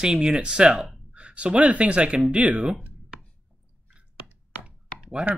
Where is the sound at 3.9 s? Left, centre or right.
Right.